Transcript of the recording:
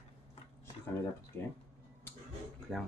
실리콘 여기다 붙게. 그냥.